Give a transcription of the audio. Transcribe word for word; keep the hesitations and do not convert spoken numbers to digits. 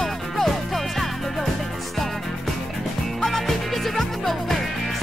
Roll, 'cause I'm a rolling stone. All I need is a rock and roll band.